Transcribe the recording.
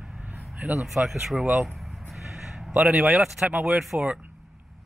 It doesn't focus real well. But anyway, you'll have to take my word for it.